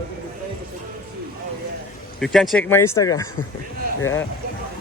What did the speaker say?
You can check my Instagram. Yeah.